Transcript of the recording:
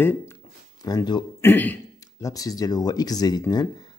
عنده l'abscisse ديالو هو x زائد 2.